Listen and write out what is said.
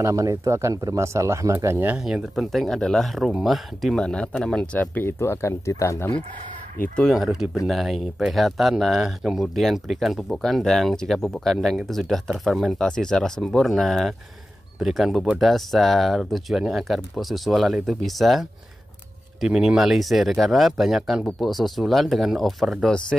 Tanaman itu akan bermasalah. Makanya yang terpenting adalah rumah di mana tanaman cabai itu akan ditanam, itu yang harus dibenahi. pH tanah, kemudian berikan pupuk kandang. Jika pupuk kandang itu sudah terfermentasi secara sempurna, berikan pupuk dasar. Tujuannya agar pupuk susulan itu bisa diminimalisir, karena banyakkan pupuk susulan dengan overdosis.